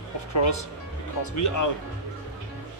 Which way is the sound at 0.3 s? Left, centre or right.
Left.